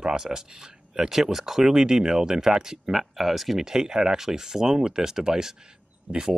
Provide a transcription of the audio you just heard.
Process. The kit was clearly demilled. In fact, Tate had actually flown with this device before.